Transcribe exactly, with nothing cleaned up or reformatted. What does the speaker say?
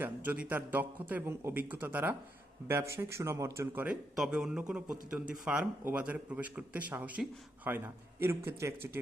যদি তার দক্ষতা এবং অভিজ্ঞতা দ্বারা ব্যবসায়িক সুনাম অর্জন করে, তবে অন্য কোনো প্রতিদ্বন্দ্বী ফার্ম ও বাজারে প্রবেশ করতে সাহসী হয় না। এরূপ ক্ষেত্রে একচেটিয়া।